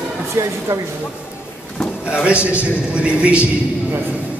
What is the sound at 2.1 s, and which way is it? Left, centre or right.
A man's voice, centre.